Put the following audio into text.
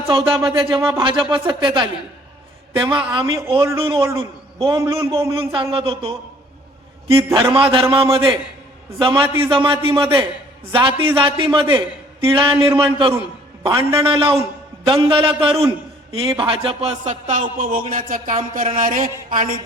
14 मध्ये जेव्हा भाजप सत्तेत आली तेव्हा आम्ही ओरडून ओरडून, बोंबलून बोंबलून सांगत होतो की धर्माधर्मामध्ये, जमाती जमातीमध्ये, जाती जातीमध्ये तिढा निर्माण करून, भांडणं लावून, दंगल करून ही भाजप सत्ता उपभोगण्याचं काम करणारे आणि.